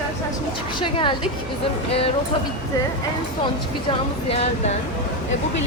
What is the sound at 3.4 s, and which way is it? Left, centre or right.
Speech, centre.